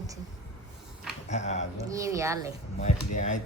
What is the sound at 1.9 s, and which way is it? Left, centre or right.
Speech, centre.